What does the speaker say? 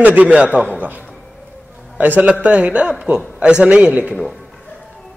नदी में आता होगा, ऐसा लगता है ना आपको? ऐसा नहीं है, लेकिन वो।